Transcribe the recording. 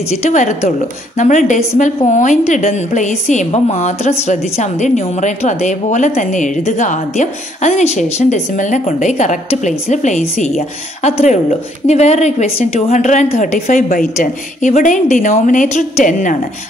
Digit വരത്തുള്ളൂ. നമ്മൾ decimal point place ചെയ്യുമ്പോൾ മാത്രം ശ്രദ്ധിച്ചാൽ മതി. ന്യൂമറേറ്റർ അതേപോലെ തന്നെ എഴുതുക ആദ്യം, അതിനുശേഷം ഡെസിമലിനെ കൊണ്ടുപോയി കറക്റ്റ് പ്ലേസിൽ പ്ലേസ് ചെയ്യുക, അത്രയേ ഉള്ളൂ. ഇനി വേറൊരു ക്വസ്റ്റ്യൻ 235/10. ഇവിടെയും ഡിനോമിനേറ്റർ 10 ആണ്.